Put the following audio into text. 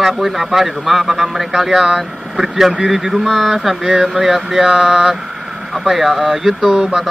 Ngelakuin apa di rumah? Apakah mereka kalian berdiam diri di rumah sambil melihat-lihat apa ya, YouTube atau